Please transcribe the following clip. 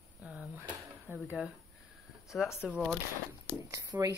There we go. So that's the rod. It's 3